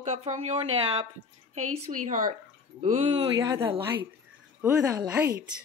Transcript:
Up from your nap. Hey, sweetheart. Ooh, yeah, that light. Ooh, that light.